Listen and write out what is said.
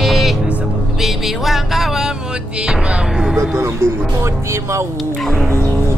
Bibi wanga wa mutima. Mutima.